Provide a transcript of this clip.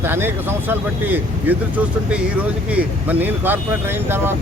అనేక సంవత్సరాలు బట్టి ఎదురు చూస్తుంటే ఈ రోజుకి మరి నేను కార్పొరేటర్ అయిన తర్వాత.